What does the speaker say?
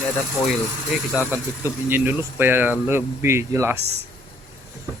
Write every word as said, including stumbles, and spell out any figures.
Ada coil. Oke, kita akan tutup engine dulu supaya lebih jelas.